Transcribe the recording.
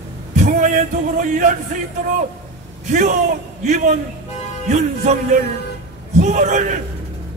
평화의 도구로 일할 수 있도록 기호 2번 윤석열 후보를.